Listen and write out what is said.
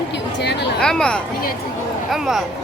சேனலா? ஆமா. நீங்க வச்சிருக்கீங்க? ஆமா.